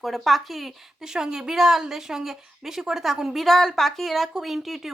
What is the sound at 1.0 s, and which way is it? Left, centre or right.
A woman's voice, centre.